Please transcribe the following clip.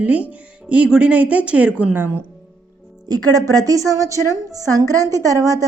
వెళ్ళి ఈ గుడినైతే చేరుకున్నాము. ఇక్కడ ప్రతి సంవత్సరం సంక్రాంతి తర్వాత.